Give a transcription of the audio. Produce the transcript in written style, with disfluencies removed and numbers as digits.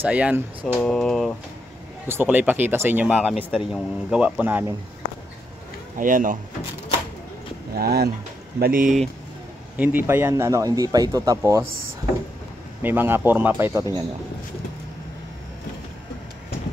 Ayan, so gusto ko lang ipakita sa inyo mga kamister yung gawa po namin. Ayan oh. Ayan. Bali hindi pa yan ano, hindi pa ito tapos. May mga forma pa ito, tingnan nyo.